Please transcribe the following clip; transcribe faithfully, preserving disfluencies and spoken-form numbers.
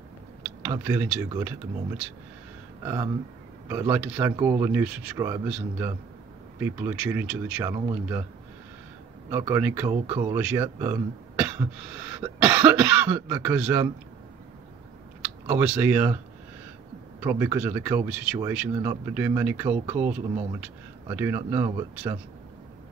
I'm feeling too good at the moment. Um, but I'd like to thank all the new subscribers and uh, people who tune into the channel, and uh, not got any cold callers yet, um, because um, obviously, uh, probably because of the COVID situation, they're not doing many cold calls at the moment. I do not know, but uh,